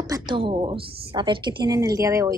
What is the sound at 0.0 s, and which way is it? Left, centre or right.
A woman's voice, centre.